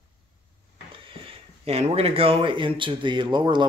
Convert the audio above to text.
And we're going to go into the lower level.